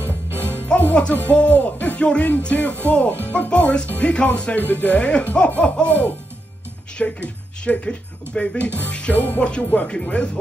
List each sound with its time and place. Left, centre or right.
0.0 s music: left
1.1 s speech: left
4.6 s speech: left
7.0 s speech: centre